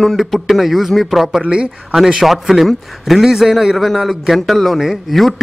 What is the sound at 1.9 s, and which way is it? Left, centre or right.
Speech, centre.